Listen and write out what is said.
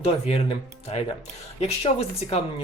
Довіреним трейдером. Якщо ви зацікавлені.